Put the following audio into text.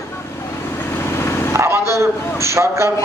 আমাদের সরকার।